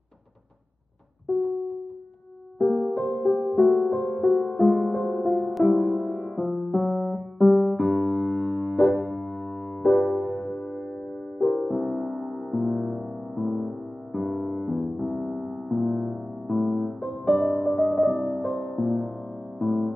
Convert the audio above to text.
(no speech)